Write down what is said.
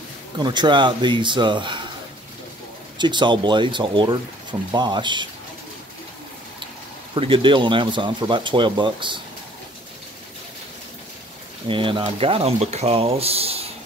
Gonna try out these jigsaw blades I ordered from Bosch. Pretty good deal on Amazon for about 12 bucks. And I got them because